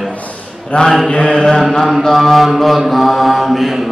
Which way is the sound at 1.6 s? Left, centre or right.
Centre.